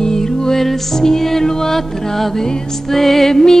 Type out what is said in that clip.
Miro el cielo a través de mi.